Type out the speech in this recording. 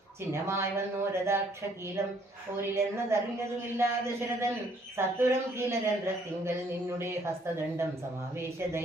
ചിഹ്നമായി വന്നു രഥാക്ഷകീലം പോരിലെന്നതറിഞ്ഞതുമില്ല ദശരഥൻ സത്വരം കീലരന്ധ്രത്തിങ്കൽ നിന്നുടെ ഹസ്തദണ്ഡം സമാവേശ.